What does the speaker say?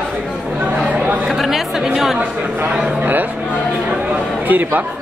Cabernet Sauvignon. Res? Kateri pa?